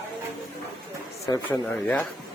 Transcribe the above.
Reception area.